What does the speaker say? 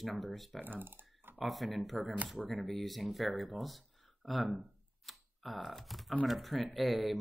Numbers, but often in programs we're going to be using variables. I'm going to print A